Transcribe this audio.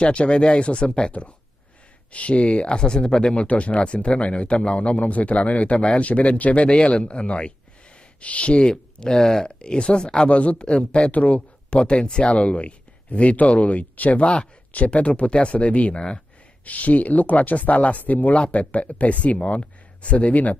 Ceea ce vedea Iisus în Petru. Și asta se întâmplă de multe ori și în relații între noi. Ne uităm la un om, un om se uită la noi, ne uităm la el și vedem ce vede el în noi. Și Iisus a văzut în Petru potențialul lui, viitorul lui, ceva ce Petru putea să devină și lucrul acesta l-a stimulat pe Simon să devină.